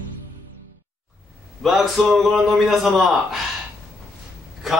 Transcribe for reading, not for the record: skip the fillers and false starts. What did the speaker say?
爆走をご覧の皆様、